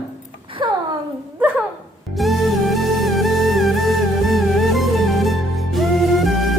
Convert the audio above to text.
వద్దు.